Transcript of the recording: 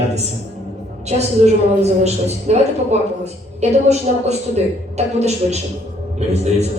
Часу дуже мало залишилось. Давайте поквапимось. Я думаю, що нам ось туди. Так буде швидше. Мені здається,